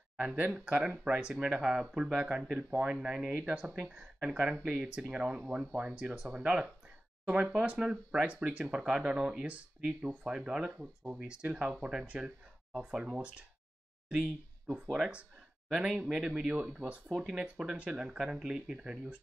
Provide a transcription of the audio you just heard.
And then current price, it made a pullback until 0.98 or something, and currently it's sitting around $1.07. So my personal price prediction for Cardano is $3 to $5. So we still have potential of almost 3 to 4x. When I made a video, it was 14x potential, and currently it reduced.